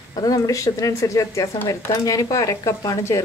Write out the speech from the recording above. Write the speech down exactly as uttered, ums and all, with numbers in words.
അത് നമ്മുടെ ഇഷ്ടത്തിനനുസരിച്ച് വ്യത്യാസം വരുത്താം. ഞാനിപ്പോൾ അരക്കപ്പാണ് ചേർക്കുന്നത്.